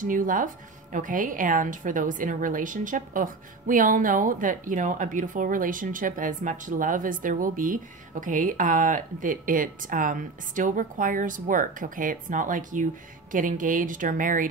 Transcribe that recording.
New love. Okay, and for those in a relationship, we all know that, you know, a beautiful relationship, as much love as there will be, okay, that it still requires work, okay? It's not like you get engaged or married.